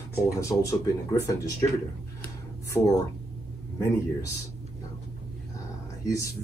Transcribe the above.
Paul has also been a Gryphon distributor for many years now. He's